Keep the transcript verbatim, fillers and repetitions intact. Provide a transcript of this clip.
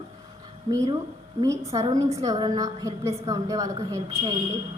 మీరు మీ సరౌండింగ్స్లో ఎవరన్నా హెల్ప్లెస్గా ఉంటే వాళ్ళకు హెల్ప్ చేయండి.